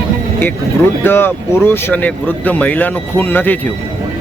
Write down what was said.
એક વૃદ્ધ પુરુષ અને એક વૃદ્ધ મહિલાનું ખૂન નથી થયું.